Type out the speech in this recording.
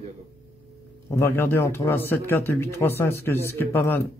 On va regarder entre 1, 7, 4 et 8, 3, 5, ce qui est pas mal.